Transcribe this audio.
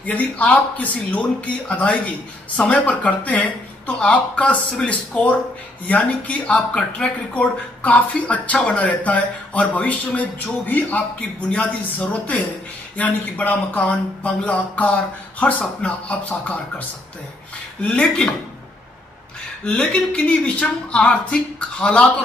यदि आप किसी लोन की अदायगी समय पर करते हैं तो आपका सिबिल स्कोर यानी कि आपका ट्रैक रिकॉर्ड काफी अच्छा बना रहता है और भविष्य में जो भी आपकी बुनियादी जरूरतें हैं यानी कि बड़ा मकान, बंगला, कार, हर सपना आप साकार कर सकते हैं। लेकिन किन्हीं विषम आर्थिक हालात और